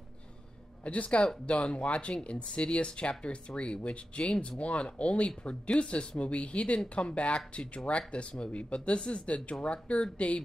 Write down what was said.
I just got done watching Insidious Chapter 3, which James Wan only produced this movie. He didn't come back to direct this movie, but this is the director debut.